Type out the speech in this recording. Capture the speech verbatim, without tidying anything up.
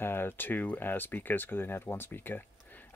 uh, two uh, speakers, because I only had one speaker.